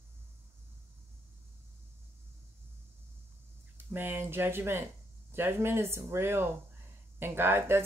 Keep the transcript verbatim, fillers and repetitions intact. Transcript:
Man, judgment. Judgment is real. And God doesn't.